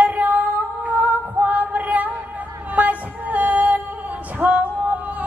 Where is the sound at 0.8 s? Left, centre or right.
Right.